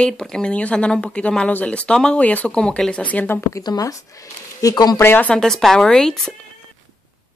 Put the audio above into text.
Porque mis niños andan un poquito malos del estómago y eso como que les asienta un poquito más. Y compré bastantes Powerades.